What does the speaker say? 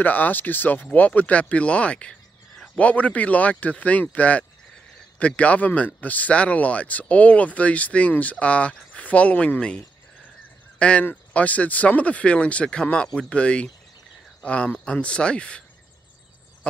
To ask yourself, what would that be like? What would it be like to think that the government, the satellites, all of these things are following me? And I said some of the feelings that come up would be unsafe.